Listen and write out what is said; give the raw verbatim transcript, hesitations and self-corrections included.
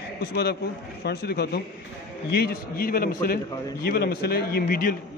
उसके बाद आपको फ्रंट से दिखाता हूँ। ये जिस ये वाला मसल है, ये वाला मसल है, ये मीडियल।